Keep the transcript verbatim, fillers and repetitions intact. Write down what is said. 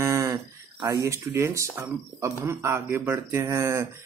आइए स्टूडेंट्स, हम अब हम आगे बढ़ते हैं।